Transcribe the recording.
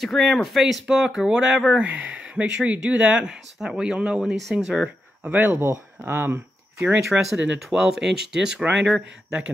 Instagram or Facebook or whatever, make sure you do that so that way you'll know when these things are available. If you're interested in a 12-inch disc grinder that can